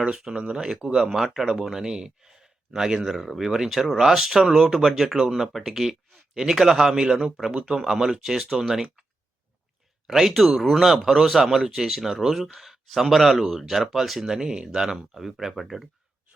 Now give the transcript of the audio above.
నడుస్తున్నందున ఎక్కువగా మాట్లాడబోనని నాగేందర్ వివరించారు. రాష్ట్రం లోటు బడ్జెట్లో ఉన్నప్పటికీ ఎన్నికల హామీలను ప్రభుత్వం అమలు చేస్తోందని, రైతు రుణ భరోసా అమలు చేసిన రోజు సంబరాలు జరపాల్సిందని దానం అభిప్రాయపడ్డాడు.